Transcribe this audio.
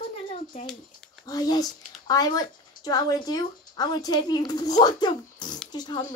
On a little date. Oh yes, I want. Do you know what I'm gonna do? I'm gonna take you. What the? Just happened.